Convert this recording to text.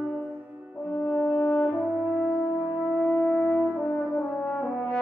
(no speech)